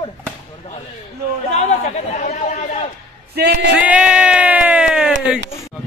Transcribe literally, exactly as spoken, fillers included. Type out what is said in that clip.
Six.